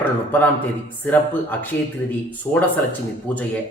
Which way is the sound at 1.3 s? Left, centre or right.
Centre.